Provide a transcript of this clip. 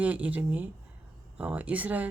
이름이 이스라엘.